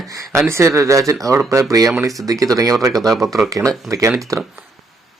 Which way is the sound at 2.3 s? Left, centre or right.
Right.